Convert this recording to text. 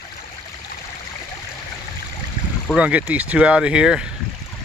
We're gonna get these two out of here.